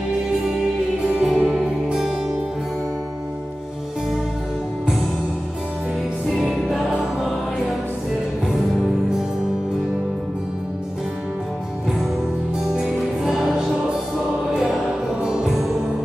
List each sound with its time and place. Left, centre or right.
0.6 s music: centre
6.3 s music: centre
12.6 s music: centre
15.2 s music: centre